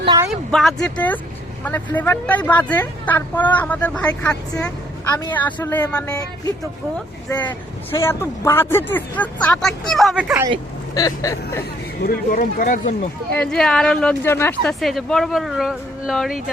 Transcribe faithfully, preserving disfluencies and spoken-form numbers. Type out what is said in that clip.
নাই, বাজে টেস্ট, মানে ফ্লেভারটাই বাজে। তারপরও আমাদের ভাই খাচ্ছে। আমি আসলে মানে কৃতজ্ঞ যে সে এত বাজে টেস্টের চাটা কিভাবে খায়। শরীর গরম করার জন্য। এই যে আরো লোকজন আসতেছে, এই যে বড় বড় লরি।